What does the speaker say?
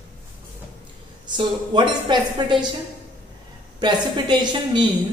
So what is precipitation? Precipitation means